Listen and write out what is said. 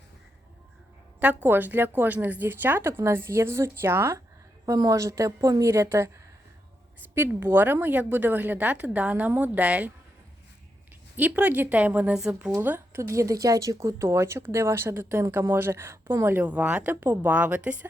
Також для кожних з дівчаток у нас є взуття. Ви можете поміряти з підборами, як буде виглядати дана модель. І про дітей ми не забули. Тут є дитячий куточок, де ваша дитинка може помалювати, побавитися.